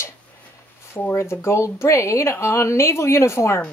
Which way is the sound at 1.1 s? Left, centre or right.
Left.